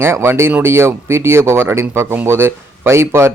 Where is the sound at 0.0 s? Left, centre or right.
Right.